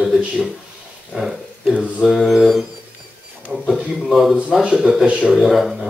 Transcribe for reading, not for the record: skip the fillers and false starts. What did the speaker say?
Глядачів. Потрібно відзначити те, що Ірена не